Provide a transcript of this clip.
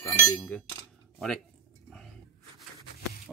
Kambing ke. Alright.